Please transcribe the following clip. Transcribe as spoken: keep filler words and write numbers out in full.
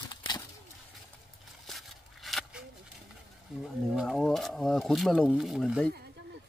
อันนี้ว่าเอาเอาขุดมาลงได้